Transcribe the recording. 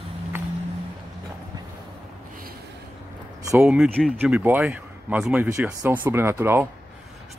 Sou o humildinho Jimmy Boy, mais uma investigação sobrenatural.